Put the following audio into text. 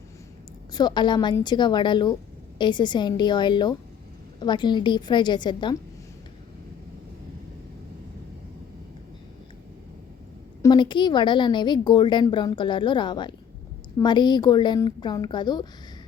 So అలా మంచిగా వడలు వేసేసేయండి ఆయిల్లో. వాటిని డీప్ ఫ్రై చేసేద్దాం. మనకి వడలు అనేవి గోల్డెన్ బ్రౌన్ కలర్లో రావాలి, మరీ గోల్డెన్ బ్రౌన్ కాదు.